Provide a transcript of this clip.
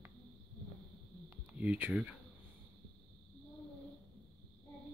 YouTube.